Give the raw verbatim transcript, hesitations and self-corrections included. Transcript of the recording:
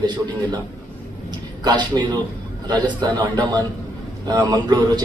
Shooting ಎಲ್ಲ. ಕಾಶ್ಮೀರು, ರಾಜಸ್ಥಾನ, ಅಂಡಮಾನ್, ಆ, ಮಂಗಳೂರು.